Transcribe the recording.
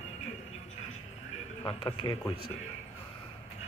あたけこいつ。